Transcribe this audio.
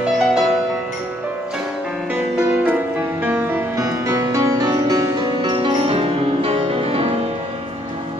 (no speech)